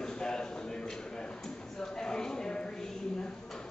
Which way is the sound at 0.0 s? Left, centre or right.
Centre.